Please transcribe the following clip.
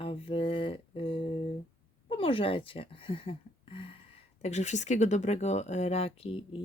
A wy pomożecie. Także wszystkiego dobrego, raki. I